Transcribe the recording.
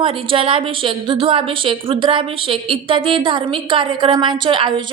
जलाभिषेक, दुग्धाभिषेक, रुद्राभिषेक इत्यादी धार्मिक कार्यक्रमांचे आयोजन.